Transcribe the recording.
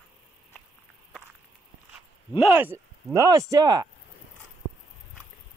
Настя! Настя!